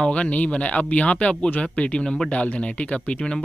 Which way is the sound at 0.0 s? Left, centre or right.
Left.